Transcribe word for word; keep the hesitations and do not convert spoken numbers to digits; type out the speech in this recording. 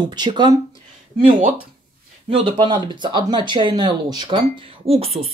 Супчика, мед. Меда понадобится одна чайная ложка, уксус.